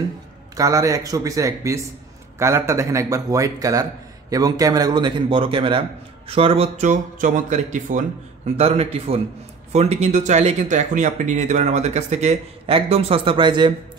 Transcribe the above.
কালারে 100 পিসে এক পিস। কালারটা দেখেন একবার, হোয়াইট কালার, এবং ক্যামেরাগুলো দেখেন বড় ক্যামেরা। সর্বোচ্চ চমৎকার একটি ফোন, দারুণ একটি ফোন। ফোনটি কিন্তু চাইলে কিন্তু এখনই আপনি নিয়ে নিতে পারেন আমাদের কাছ থেকে একদম সস্তা প্রাইজে।